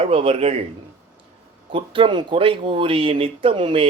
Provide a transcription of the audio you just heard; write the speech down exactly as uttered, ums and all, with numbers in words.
வாழ்பவர்கள் குற்றம் குறை கூறி நித்தமுமே.